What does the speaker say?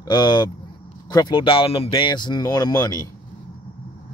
Creflo Dollar and them dancing on the money.